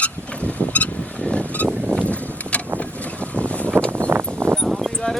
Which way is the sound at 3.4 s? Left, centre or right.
Left.